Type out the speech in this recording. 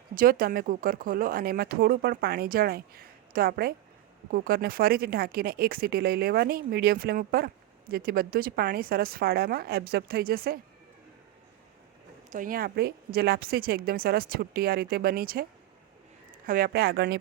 જો તમે કુકર ખોલો અને એમાં થોડું પણ પાણી જણાય તો આપણે કુકરને ફરીથી ઢાંકીને એક સીટી લઈ લેવાની મીડિયમ ફ્લેમ ઉપર, જેથી બધું જ પાણી સરસ ફાડામાં એબ્ઝોર્બ થઈ જશે. તો અહીંયા આપણી જે લાપસી છે એકદમ સરસ છૂટી આ રીતે બની છે. હવે આપણે આગળની